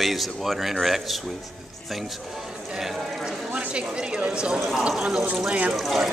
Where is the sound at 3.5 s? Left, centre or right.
Right.